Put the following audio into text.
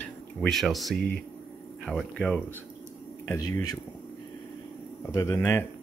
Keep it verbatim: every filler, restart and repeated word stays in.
We shall see how it goes, as usual. Other than that,